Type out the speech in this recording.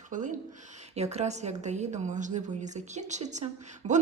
Хвилин. Якраз як доїду, можливо, і закінчиться. Бо